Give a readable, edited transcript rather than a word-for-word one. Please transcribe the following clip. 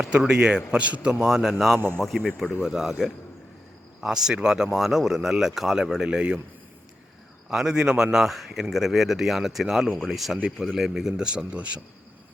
கர்த்தருடைய பரிசுத்தமான நாமம் மகிமைப்படுவதாக. ஆசீர்வாதமான ஒரு நல்ல காலவேளையிலேயும் அனுதினம் மன்னா என்கிற வேத தியானத்தினால் உங்களை சந்திப்பதிலே மிகுந்த சந்தோஷம்.